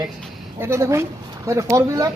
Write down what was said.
এটা দেখুন, এটা ফোর হুইলার।